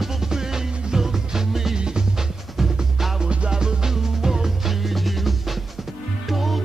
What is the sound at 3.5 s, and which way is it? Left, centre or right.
Music, centre.